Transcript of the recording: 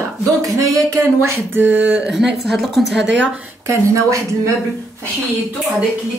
Donc هنايا كان واحد، هنا في هذا القنت هذايا كان هنا واحد ال meuble فحيدته، هذاك اللي.